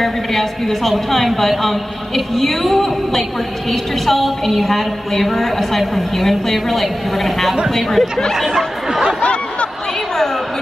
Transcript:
Everybody asks me this all the time, but if you like were to taste yourself and you had a flavor aside from human flavor, like if you were gonna have a flavor as a person, what flavor would